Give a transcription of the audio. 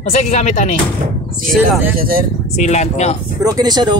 Unsay gigamit ani? Sealant. Sir. Sealant nga. Pero kini siya daw.